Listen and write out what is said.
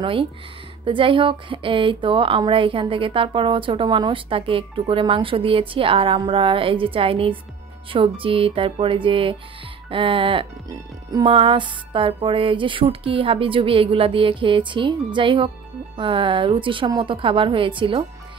তো যাই হোক, এই তো আমরা এখান থেকে, তারপরও ছোট মানুষ, তাকে একটু করে মাংস দিয়েছি। আর আমরা এই যে চাইনিজ সবজি, তারপরে যে মাছ, তারপরে এই যে শুটকি হাবিজুবি এগুলা দিয়ে খেয়েছি। যাই হোক, রুচিসম্মত খাবার হয়েছিল।